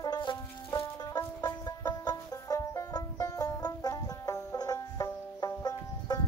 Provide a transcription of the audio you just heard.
(no speech)